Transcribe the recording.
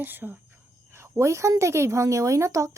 সব ওইখান থেকেই ভাঙে, ওই না।